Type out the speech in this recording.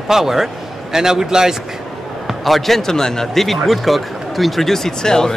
Power, and I would like our gentleman, David Woodcock, to introduce himself.